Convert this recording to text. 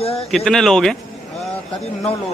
कितने लोग हैं? करीब 9 लोग।